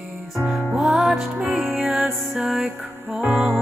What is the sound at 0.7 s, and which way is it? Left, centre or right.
Music, centre.